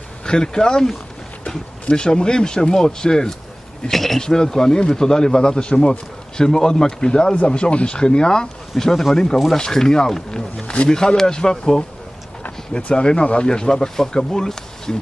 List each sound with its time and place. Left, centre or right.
0.2 s speech: centre
1.9 s speech: left
3.8 s speech: centre
4.2 s a man's voice: centre